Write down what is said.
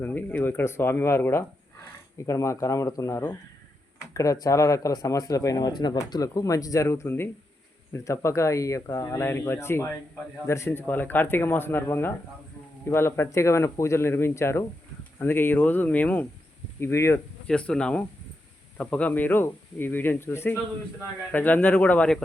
ఇగో ఇక్కడ స్వామివారు కూడా ఇక్కడ మనకు కనబడుతున్నారు. ఇక్కడ చాలా రకాల సమస్యలపైన వచ్చిన భక్తులకు మంచి జరుగుతుంది. మీరు తప్పక ఈ యొక్క ఆలయానికి వచ్చి దర్శించుకోవాలి. కార్తీక మాసం సందర్భంగా ఇవాళ ప్రత్యేకమైన పూజలు నిర్మించారు. అందుకే ఈరోజు మేము ఈ వీడియో చేస్తున్నాము. తప్పక మీరు ఈ వీడియోని చూసి ప్రజలందరూ కూడా వారి యొక్క.